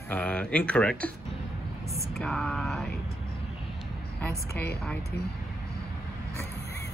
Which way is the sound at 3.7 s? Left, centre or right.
Centre.